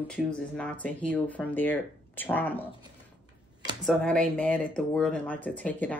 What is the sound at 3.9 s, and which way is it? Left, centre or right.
Speech, centre.